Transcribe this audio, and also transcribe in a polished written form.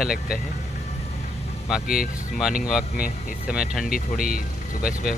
लगता है। बाकी मॉर्निंग वॉक में इस समय ठंडी थोड़ी सुबह सुबह।